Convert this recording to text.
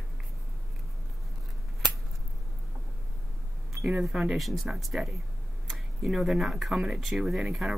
You know the foundation's not steady. You know they're not coming at you with any kind of